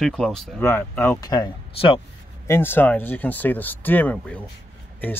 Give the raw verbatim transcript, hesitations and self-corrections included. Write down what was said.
Too close there. Right, okay. So, inside, as you can see, the steering wheel is